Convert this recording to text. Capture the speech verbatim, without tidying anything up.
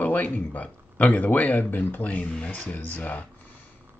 A lightning bug. Okay, the way I've been playing this is uh,